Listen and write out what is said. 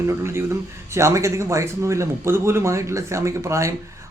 മുന്നോട്ടുള്ള ജീവിതം. ശ്യാമയ്ക്കധികം വയസ്സൊന്നുമില്ല, 30 പോലും ആയിട്ടുള്ള ശ്യാമയ്ക്ക് പ്രായം.